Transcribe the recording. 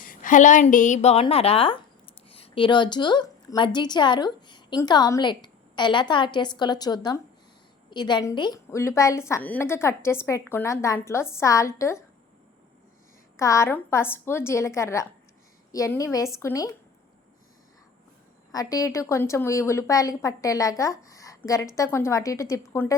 Hello అండి, బాగున్నారా? ఈరోజు మజ్జిగ చారు ఇంకా ఆమ్లెట్ ఎలా తయారు చేసుకోవాలో చూద్దాం. ఇదండి, ఉల్లిపాయలు సన్నగా కట్ చేసి పెట్టుకున్న దాంట్లో సాల్ట్, కారం, పసుపు, జీలకర్ర ఇవన్నీ వేసుకుని అటు ఇటు కొంచెం ఈ ఉల్లిపాయలకి పట్టేలాగా గరిటతో కొంచెం అటు ఇటు తిప్పుకుంటే.